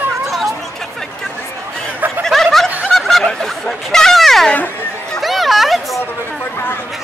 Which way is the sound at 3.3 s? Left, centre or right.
Centre.